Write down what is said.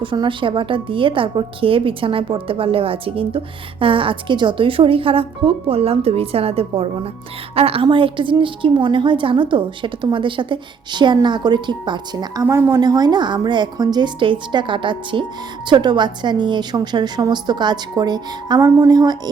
সোনার সেবাটা দিয়ে তারপর খেয়ে বিছানায় পড়তে পারলে বাঁচি। কিন্তু আজকে যতই শরীর খারাপ হোক, বললাম তো বিছানাতে পড়বো না। আর আমার একটা জিনিস কি মনে হয় জানো তো, সেটা তোমাদের সাথে শেয়ার না করে ঠিক পারছি না। আমার মনে হয় না, আমরা এখন যে স্টেজটা কাটাচ্ছি ছোট বাচ্চা নিয়ে সংসারের সমস্ত কাজ করে, আমার মনে হয়।